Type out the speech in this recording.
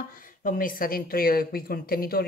L'ho messa dentro quei contenitori.